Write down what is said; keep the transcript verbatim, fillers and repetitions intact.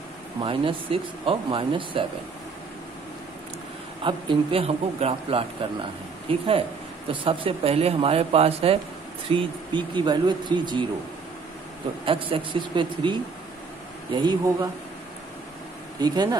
Minus six और minus seven. अब इन पे हमको ग्राफ प्लाट करना है, ठीक है। तो सबसे पहले हमारे पास है थ्री, पी की वैल्यू है थ्री जीरो, तो एक्स एक्सिस पे थ्री यही होगा, ठीक है ना।